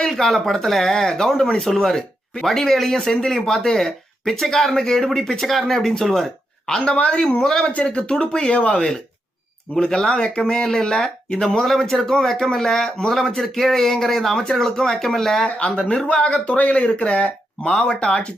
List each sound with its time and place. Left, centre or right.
0.1 s speech: centre
6.7 s speech: left
6.9 s speech: left
8.4 s speech: left; by 15.4 s centre
15.4 s speech: left
17.6 s speech: centre